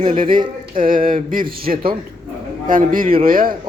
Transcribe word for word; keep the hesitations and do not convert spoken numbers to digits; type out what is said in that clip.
Neleri e, bir jeton, yani bir euroya.